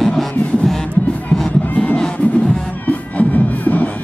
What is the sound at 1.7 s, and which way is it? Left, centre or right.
Crowd, left.